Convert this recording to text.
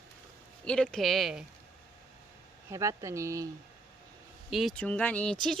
이렇게 해봤더니 이 중간 이 지주.